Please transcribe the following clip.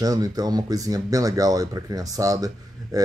Então é uma coisinha bem legal aí pra criançada.